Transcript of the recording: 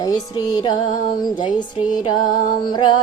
Jai Sriram Jai Sriram.